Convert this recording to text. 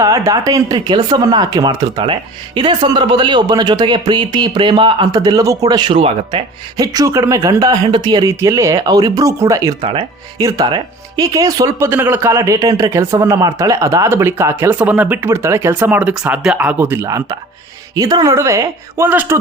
Data entry ಕೆಲಸವನ್ನ ಆಕೆ ಮಾಡ್ತಿರ್ತಾಳೆ. ಇದೇ ಸಂದರ್ಭದಲ್ಲಿ ಒಬ್ಬನ ಜೊತೆಗೆ ಪ್ರೀತಿ, ಪ್ರೇಮ ಅಂಥದ್ದೆಲ್ಲವೂ ಕೂಡ ಶುರುವಾಗುತ್ತೆ. ಹೆಚ್ಚು ಕಡಿಮೆ ಗಂಡ ಹೆಂಡತಿಯ ರೀತಿಯಲ್ಲೇ ಅವರಿಬ್ಬರೂ ಕೂಡ ಇರ್ತಾರೆ. ಈಕೆ ಸ್ವಲ್ಪ ದಿನಗಳ ಕಾಲ ಡೇಟಾ ಎಂಟ್ರಿ ಕೆಲಸವನ್ನ ಮಾಡ್ತಾಳೆ. ಅದಾದ ಬಳಿಕ ಆ ಕೆಲಸವನ್ನ ಬಿಟ್ಟು ಬಿಡ್ತಾಳೆ, ಕೆಲಸ ಮಾಡೋದಕ್ಕೆ ಸಾಧ್ಯ ಆಗೋದಿಲ್ಲ ಅಂತ. ಇದರ ನಡುವೆ ಒಂದಷ್ಟು